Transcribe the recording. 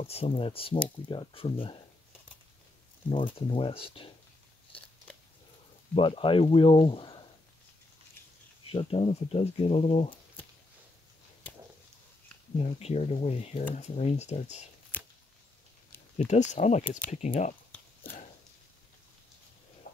Some of that smoke we got from the north and west. But I will shut down if it does get a little, carried away here. If the rain starts, it does sound like it's picking up.